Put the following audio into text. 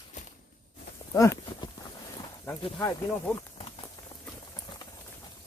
หลังสุดท้ายพี่น้องผม